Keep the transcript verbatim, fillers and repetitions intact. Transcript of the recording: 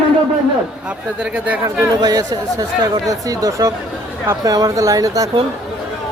আপনাদেরকে দেখার জন্য ভাইয়া চেষ্টা করতেছি। দর্শক, আপনি আমার লাইনে থাকুন।